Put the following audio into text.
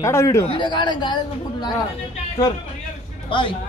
काढा व्हिडिओ. चल. बाय.